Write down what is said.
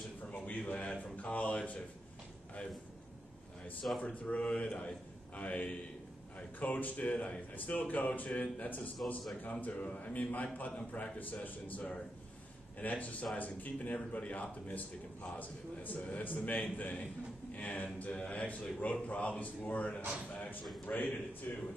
From a wee lad from college. I suffered through it. I coached it. I still coach it. That's as close as I come to it. I mean, my Putnam practice sessions are an exercise in keeping everybody optimistic and positive. That's the main thing. And I actually wrote problems for it, and I actually graded it too.